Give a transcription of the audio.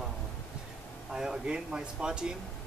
I have again my spa team.